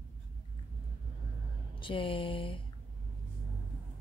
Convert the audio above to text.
J.